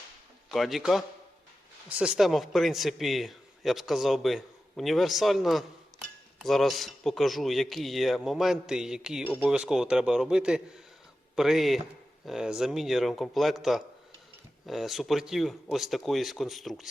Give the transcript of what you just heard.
Кадіка. Система, в принципі, я б сказав би, універсальна. Зараз покажу, які є моменти, які обов'язково треба робити при заміні ремкомплекта супортів ось такої конструкції.